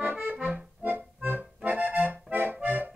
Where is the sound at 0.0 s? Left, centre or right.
Right.